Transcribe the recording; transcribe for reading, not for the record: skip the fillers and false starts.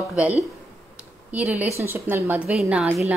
Well. ಈ ರಿಲೇಷನ್ಶಿಪ್ನಲ್ಲಿ ಮದುವೆ ಇನ್ನೂ ಆಗಿಲ್ಲ.